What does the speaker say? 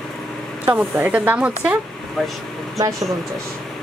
চমৎকার। এটার দাম হচ্ছে 2250।